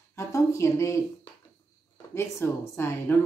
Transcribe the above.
ເຮົາຕ້ອງຂຽນເລກ 2 ໃສ່ເນາະ.